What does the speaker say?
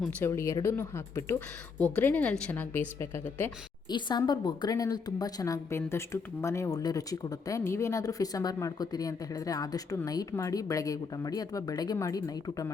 ಹುಣಸೆ ಹುಳಿ ಎರಡನ್ನೂ ಹಾಕಿಬಿಟ್ಟು ಒಗ್ಗರಣೆನಲ್ಲಿ ಚೆನ್ನಾಗಿ ಬೇಯಿಸಬೇಕಾಗುತ್ತೆ. ಈ ಸಾಂಬಾರು ಒಗ್ಗರಣೆನಲ್ಲಿ ತುಂಬ ಚೆನ್ನಾಗಿ ಬೆಂದಷ್ಟು ತುಂಬಾ ಒಳ್ಳೆ ರುಚಿ ಕೊಡುತ್ತೆ. ನೀವೇನಾದರೂ ಫಿಶ್ ಸಾಂಬಾರು ಮಾಡ್ಕೋತೀರಿ ಅಂತ ಹೇಳಿದ್ರೆ ಆದಷ್ಟು ನೈಟ್ ಮಾಡಿ ಬೆಳಗ್ಗೆ ಊಟ ಮಾಡಿ, ಅಥವಾ ಬೆಳಗ್ಗೆ ಮಾಡಿ ನೈಟ್ ಊಟ ಮಾಡಿ.